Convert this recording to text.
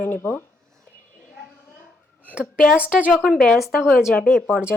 নেব। তো পেঁয়াজটা যখন বেরেস্তা হয়ে যাবে এ পর্যায়ে।